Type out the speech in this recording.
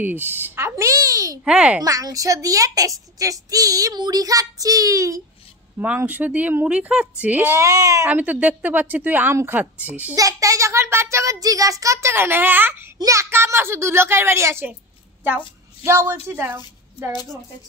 আমি হ্যাঁ, মাংস দিয়ে টেস্টি টেস্টি মুড়ি খাচ্ছি। মাংস দিয়ে মুড়ি খাচ্ছিস? হ্যাঁ। আমি তো দেখতে পাচ্ছি তুই আম খাচ্ছিস। দেখতেই যখন বাচ্চা আবার জিজ্ঞাসা করছে কেন? হ্যাঁ, ন্যাকামো শুধু লোকের বাড়ি আসে। যাও যাও বলছি, দাঁড়াও দাঁড়াও তোমাকে।